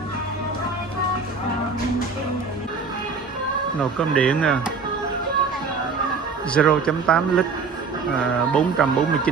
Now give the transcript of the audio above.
Nồi cơm điện 0.8 lít, 449.